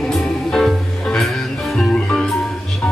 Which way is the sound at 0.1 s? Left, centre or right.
Centre.